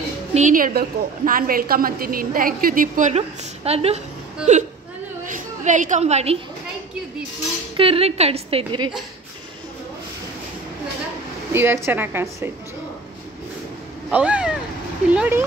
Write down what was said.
ನೀನು ಹೇಳ್ಬೇಕು, ನಾನು welcome ಅಂತೀನಿ, ನೀನು thank you Deepu ಅನ್ನು. ಅದು welcome Vani. Thank you Deepu. ಕರ್ರೆ ಕಾಣಿಸ್ತಾ ಇದ್ದೀರಿ ಇವಾಗ, ಚೆನ್ನಾಗಿ ಕಾಣಿಸ್ತಾ ಇದ್ದೀರಿ. ಇಲ್ಲಿ ನೋಡಿ.